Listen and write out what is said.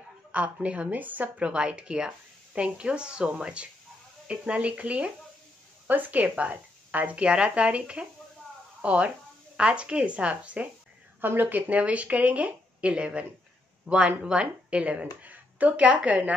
आपने हमें सब प्रोवाइड किया, thank you so much. इतना लिख लिए। उसके बाद आज 11 तारीख है और आज के हिसाब से हम लोग कितने विश करेंगे? 11, 1 1 11। तो क्या करना।